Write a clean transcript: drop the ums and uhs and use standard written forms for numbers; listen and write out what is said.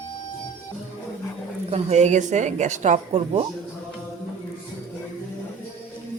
এখন হয়ে গেছে, গ্যাসটা অফ করব।